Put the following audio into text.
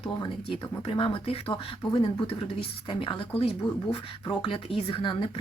Діток, ми приймаємо тих, хто повинен бути в родовій системі, але колись був проклят, изгнан, не.